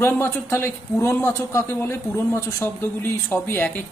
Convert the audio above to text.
পূরণবাচক, তাহলে পূরণবাচক কাকে বলে? পূরণবাচক শব্দগুলি সবই এক।